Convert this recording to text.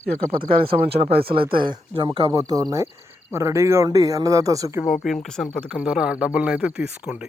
ఈ యొక్క పథకానికి సంబంధించిన పైసలు అయితే జమ కాబోతూ ఉన్నాయి. మరి రెడీగా ఉండి అన్నదాత సుఖీభవ పిఎం కిసాన్ పథకం ద్వారా డబ్బులను అయితే తీసుకోండి.